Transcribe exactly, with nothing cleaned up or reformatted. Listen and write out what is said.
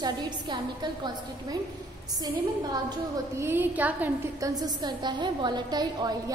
Study its chemical constituent. Cinnamon bark जो होती है ये क्या कंसिस्ट करता है? Volatile oil.